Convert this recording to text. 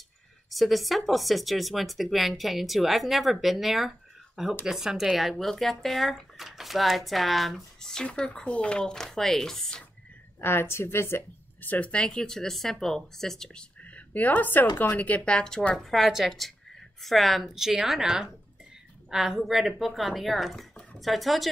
So the Semple Sisters went to the Grand Canyon too. I've never been there. I hope that someday I will get there. But super cool place to visit. So thank you to the Semple Sisters. We also are going to get back to our project from Gianna, who read a book on the earth. So I told you